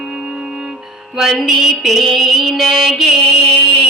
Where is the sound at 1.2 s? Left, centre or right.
Centre.